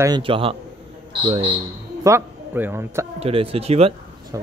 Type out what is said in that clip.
3月9号，瑞芳在9点17分。